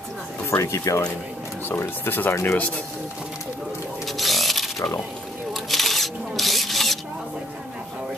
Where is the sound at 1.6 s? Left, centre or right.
Left.